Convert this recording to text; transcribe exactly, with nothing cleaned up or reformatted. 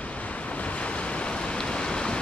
(no speech)